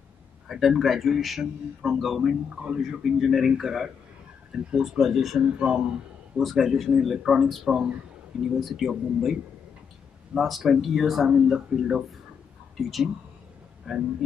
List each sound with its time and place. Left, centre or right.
0.5 s a man's voice: centre
5.4 s speech: centre
6.4 s a man's voice: centre
11.2 s a man's voice: centre
13.9 s speech: centre